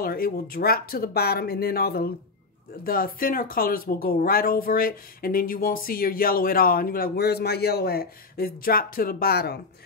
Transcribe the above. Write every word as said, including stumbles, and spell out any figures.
It will drop to the bottom, and then all the the thinner colors will go right over it, and then you won't see your yellow at all. And you'll be like, where's my yellow at? It dropped to the bottom.